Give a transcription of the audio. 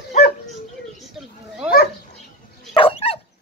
بيت الفرعون.